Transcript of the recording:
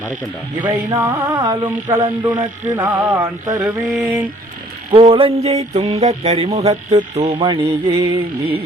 இவை நாளும் கலந்துனக்கு நான் தருவேன். கோலஞ்சை துங்க கரிமுகத்து தூமணியே நீ.